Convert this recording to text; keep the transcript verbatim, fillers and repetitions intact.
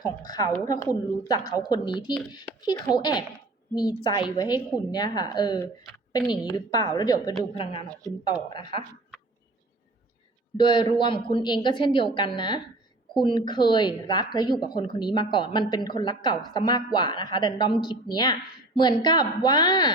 ของเขาถ้าคุณรู้จักเขาคนนี้ที่ที่เขาแอบมีใจไว้ให้คุณเนี่ยค่ะ เออ เป็นอย่างนี้หรือเปล่า แล้วเดี๋ยวไปดูพลังงานของคุณต่อนะคะ โดยรวมคุณเองก็เช่นเดียวกันนะ คุณเคยรักและอยู่กับคนคนนี้มาก่อน มันเป็นคนรักเก่าซะมากกว่านะคะ random คลิปเนี้ย เหมือนกับว่า